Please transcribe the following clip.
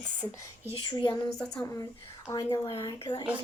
Şu yanımızda tam ayna var arkadaşlar.